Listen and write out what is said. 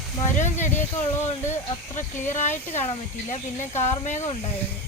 മരവും ചെടിയൊക്കെ ഉള്ളതുകൊണ്ട് അത്ര ക്ലിയർ ആയിട്ട് കാണാൻ പറ്റിയില്ല. പിന്നെ കാർമേഘം ഉണ്ടായിരുന്നു.